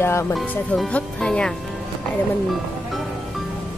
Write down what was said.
Giờ mình sẽ thưởng thức thôi nha. Đây là mình.